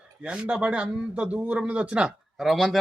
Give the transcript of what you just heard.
ఎండబడి అంత దూరం నుంచి వచ్చిన రవ్వంత.